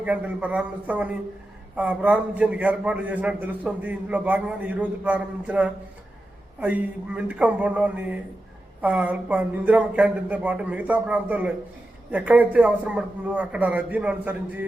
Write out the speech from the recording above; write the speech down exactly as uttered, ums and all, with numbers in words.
క్యాంటీన్లు ప్రారంభిస్తామని ఆ, ప్రారంభించేందుకు ఏర్పాట్లు చేసినట్టు తెలుస్తుంది. ఇందులో భాగంగానే ఈరోజు ప్రారంభించిన ఆ, ఈ మింట్ కాంపౌండ్లోని ఆ, అల్ప ఇందిరమ్మ క్యాంటీన్తో పాటు మిగతా ప్రాంతాల్లో ఎక్కడైతే అవసరం పడుతుందో అక్కడ రద్దీని అనుసరించి.